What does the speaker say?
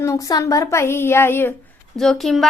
नुकसान भरपाई या जोखीम.